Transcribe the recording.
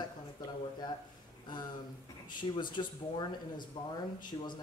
Clinic that I work at. She was just born in his barn. She wasn't